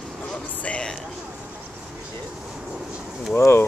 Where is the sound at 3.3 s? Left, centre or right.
Left.